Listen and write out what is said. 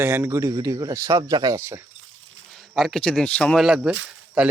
দেখেন গুড়ি গুড়ি করে সব জায়গায় আছে। আর কিছুদিন সময় লাগবে তাহলে।